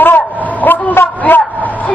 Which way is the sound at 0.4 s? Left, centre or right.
Left.